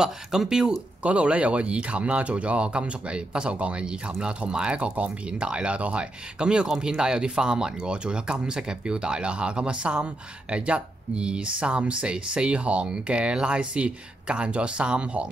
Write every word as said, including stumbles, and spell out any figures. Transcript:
咁錶嗰度咧有個耳冚啦，做咗個金屬嘅不鏽鋼嘅耳冚啦，同埋一個鋼片帶啦，都係。咁呢個鋼片帶有啲花紋喎，做咗金色嘅錶帶啦吓，咁啊三誒一二三四四行嘅拉絲間咗三行。